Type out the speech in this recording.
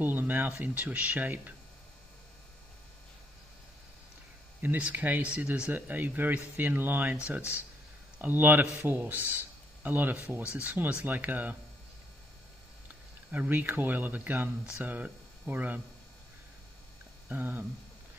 Pull the mouth into a shape. In this case, it is a very thin line, so it's a lot of force, a lot of force. It's almost like a recoil of a gun, so, or a